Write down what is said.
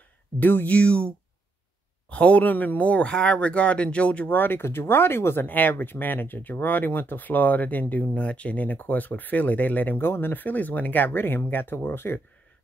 Do you hold him in more high regard than Joe Girardi? Because Girardi was an average manager. Girardi went to Florida, didn't do much. And then, of course, with Philly, they let him go. And then the Phillies went and got rid of him and got to World Series.